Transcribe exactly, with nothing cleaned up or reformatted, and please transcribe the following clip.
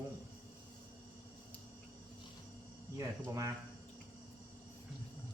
เยี่ยคือบ่มา